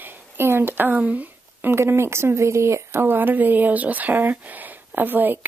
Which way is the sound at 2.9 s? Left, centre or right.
Right.